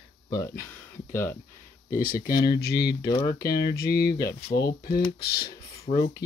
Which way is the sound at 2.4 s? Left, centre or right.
Centre.